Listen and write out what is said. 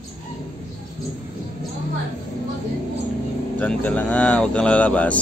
Diyan ka lang ha, huwag kang lalabas.